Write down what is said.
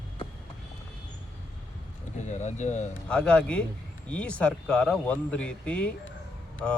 Okay, ರಾಜ್ಯ. ಹಾಗಾಗಿ ಈ ಸರ್ಕಾರ ಒಂದು ರೀತಿ.